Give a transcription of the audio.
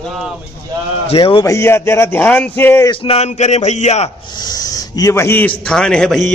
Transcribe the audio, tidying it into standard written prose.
जय हो भैया, जरा ध्यान से स्नान करें भैया, ये वही स्थान है भैया।